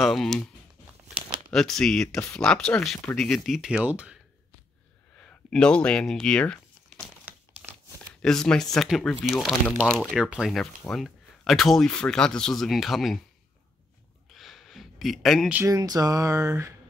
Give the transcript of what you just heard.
Let's see. The flaps are actually pretty good detailed. No landing gear. This is my second review on the model airplane, everyone. I totally forgot this was even coming. The engines are...